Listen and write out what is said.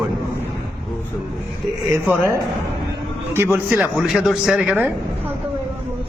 এরপরে কি বলছিলা? পুলিশে ধরছে আর এখানে? খালতো ভাই।